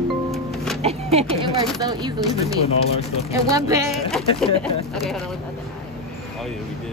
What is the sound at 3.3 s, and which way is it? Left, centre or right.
Speech, centre.